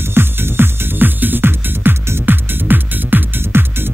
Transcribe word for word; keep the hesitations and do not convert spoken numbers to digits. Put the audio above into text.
(no speech)